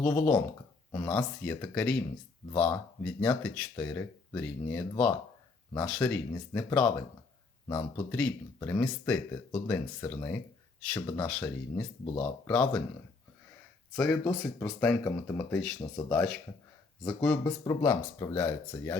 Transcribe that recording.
Головоломка. У нас є така рівність. 2 відняти 4 дорівнює 2. Наша рівність неправильна. Нам потрібно перемістити один сірник, щоб наша рівність була правильною. Це є досить простенька математична задачка, з якою без проблем справляються як